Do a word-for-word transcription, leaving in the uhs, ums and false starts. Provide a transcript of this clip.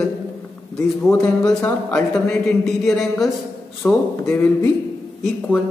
These both angles are alternate interior angles, so they will be equal.